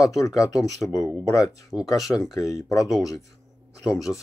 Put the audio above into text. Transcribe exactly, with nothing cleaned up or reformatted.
Только о том, чтобы убрать Лукашенко и продолжить в том же.